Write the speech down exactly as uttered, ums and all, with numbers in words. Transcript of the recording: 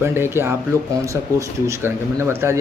है कि आप लोग कौन सा कोर्स चूज करेंगे। मैंने बता दिया।